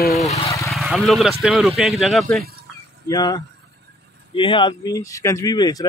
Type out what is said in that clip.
तो हम लोग रास्ते में रुके हैं एक जगह पे, यहाँ ये है आदमी शिकंजवी बेच रहा।